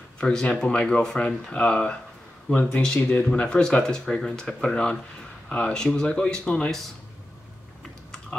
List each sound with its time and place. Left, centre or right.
0.5 s speech: centre
3.3 s speech: centre